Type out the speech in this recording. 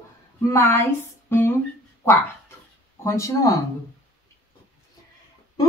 mais 1/4. Continuando.